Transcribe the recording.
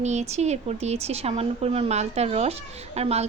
নিয়েছি। এরপর দিয়েছি সামান্য পরিমাণ মালটার রস। আর।